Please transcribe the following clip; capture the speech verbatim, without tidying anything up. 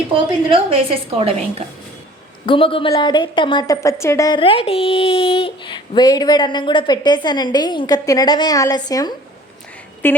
ఈ పోపు ఇందులో వేసేసుకోవడమే. ఇంకా గుమగుమలాడే టమాటా పచ్చడి రెడీ. వేడి వేడి అన్నం కూడా పెట్టేశానండి. ఇంకా తినడమే ఆలస్యం. తినే.